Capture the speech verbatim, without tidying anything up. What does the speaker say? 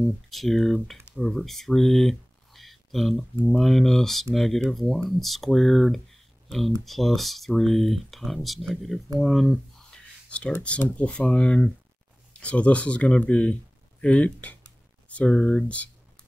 Cubed over three, then minus negative one squared, and plus three times negative one. Start simplifying. So this is going to be eight thirds.